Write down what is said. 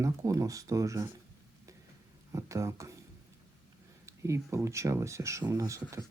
На конус тоже. Отак. І получалося, що у нас отак.